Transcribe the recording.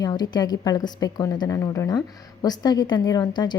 ಯಾವ ರೀತಿಯಾಗಿ ಪಳಗಿಸ್ಬೇಕು ಅನ್ನೋದನ್ನು ನೋಡೋಣ. ಹೊಸದಾಗಿ ತಂದಿರುವಂಥ.